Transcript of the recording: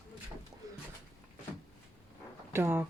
Так.